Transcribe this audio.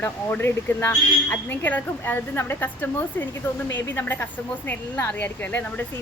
Order എടുക്കുന്ന അത് നിങ്ങൾക്ക് എല്ലാവർക്കും, അതായത് നമ്മുടെ കസ്റ്റമേഴ്സ്, എനിക്ക് തോന്നുന്നു മേ ബി നമ്മുടെ കസ്റ്റമേഴ്സിനെ എല്ലാം അറിയായിരിക്കും അല്ലേ? നമ്മുടെ.